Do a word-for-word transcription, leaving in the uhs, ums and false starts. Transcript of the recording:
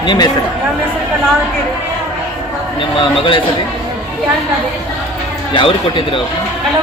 ನಿಮ್ಮ ಹೆಸರು? ನಮ್ಮ ಹೆಸರು ಕಲಾವತಿ ರೀ. ನಿಮ್ಮ ಮಗಳ ಹೆಸರು? ಪ್ರಿಯಾಂಕಾ ರೀ. ಯಾವ್ರಿಗೆ ಕೊಟ್ಟಿದ್ರಿ ಅವ್ರು?.